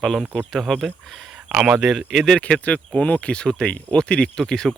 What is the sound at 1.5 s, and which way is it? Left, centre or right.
Speech, right.